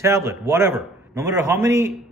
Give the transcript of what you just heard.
tablet, whatever. No matter how many